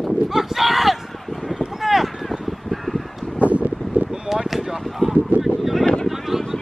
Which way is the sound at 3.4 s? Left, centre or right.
Right.